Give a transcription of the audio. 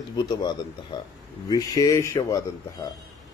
ಅದ್ಭುತವಾದಂತಹ ವಿಶೇಷವಾದಂತಹ.